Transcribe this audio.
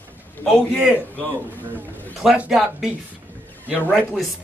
Oh yeah. Go. Clef got beef. You're reckless.